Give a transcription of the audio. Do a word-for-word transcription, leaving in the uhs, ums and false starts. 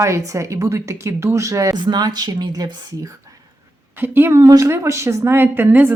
І будуть такі дуже значимі для всіх. І, можливо, ще, знаєте, не.